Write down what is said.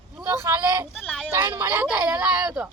હું તો ખાલે ત્રણ મળ્યા હતા એટલે લાયો તો.